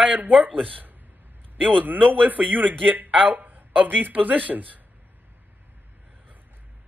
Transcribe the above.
Worthless. There was no way for you to get out of these positions.